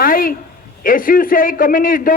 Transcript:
তাই এসইউসিআই কমিউনিস্ট দল।